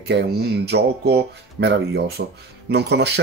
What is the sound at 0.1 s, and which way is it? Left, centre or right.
Speech, right.